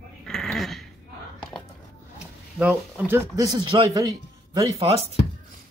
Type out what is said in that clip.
Now this is dry very, very fast.